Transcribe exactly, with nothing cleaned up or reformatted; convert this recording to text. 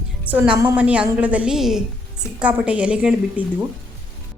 So ನಮ್ಮ ಮನೆಯ ಅಂಗಳದಲ್ಲಿ ಸಿಕ್ಕಾಪಟ್ಟೆ ಎಲೆಗಳು ಬಿಟ್ಟಿದ್ವು.